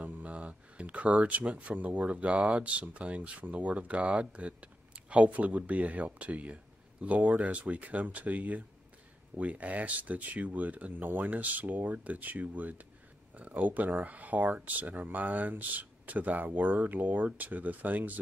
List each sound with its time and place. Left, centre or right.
0.0 s speech: right